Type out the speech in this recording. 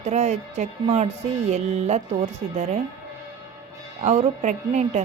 ಹತ್ರ ಚೆಕ್ ಮಾಡಿಸಿ ಎಲ್ಲ ತೋರಿಸಿದ್ದಾರೆ. ಅವರು ಪ್ರೆಗ್ನೆಂಟ್.